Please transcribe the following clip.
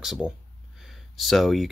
Flexible. So you